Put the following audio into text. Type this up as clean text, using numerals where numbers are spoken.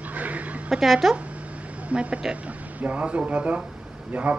Potato? My potato. यहाँ से उठा था, यहाँ।